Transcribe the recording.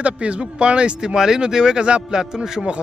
د فیسبوک پاڼه استعمالوي، نو دی وایي که زه اپلاتون شوم.